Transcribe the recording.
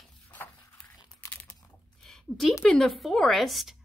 Deep in the forest,